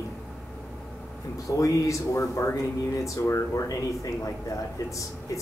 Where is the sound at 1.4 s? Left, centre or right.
Left.